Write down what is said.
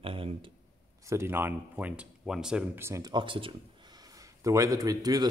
and 39.17% oxygen. The way that we do